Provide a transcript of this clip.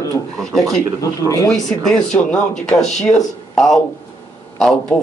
E aqui, coincidência ou não, de Caxias ao povo.